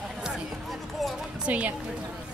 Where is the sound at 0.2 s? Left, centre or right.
Centre.